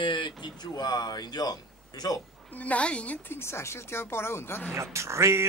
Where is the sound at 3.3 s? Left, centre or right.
Left.